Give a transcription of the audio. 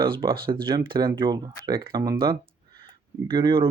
Biraz bahsedeceğim Trendyol reklamından. Görüyorum.